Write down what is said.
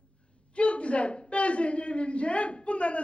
Çok güzel. Ben seninle evleneceğim. Bundan da